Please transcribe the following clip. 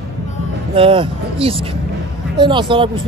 Իսկ այն հասարակությունը,